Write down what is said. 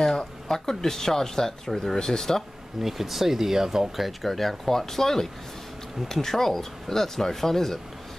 Now, I could discharge that through the resistor, and you could see the volt gauge go down quite slowly and controlled, but that's no fun, is it?